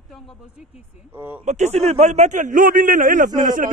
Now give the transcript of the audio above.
Bakisi nini? Lobi nde na ye na.